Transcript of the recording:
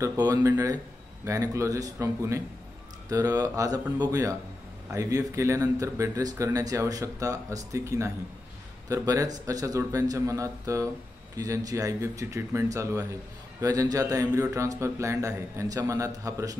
Doctor Pawan Bendale, gynaecologist from Pune. तर आज आपण बघूया IVF केल्यानंतर बेडरेस्ट करण्याची आवश्यकता असते की नाही. तर बऱ्याच अशा जोडप्यांच्या मनात की ज्यांची IVFची ट्रीटमेंट चालू आहे किंवा ज्यांची आता embryo transfer planned आहे, त्यांच्या मनात हा प्रश्न.